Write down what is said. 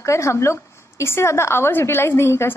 कर हम लोग इससे ज़्यादा आवर्स यूटिलाइज नहीं कर सकते।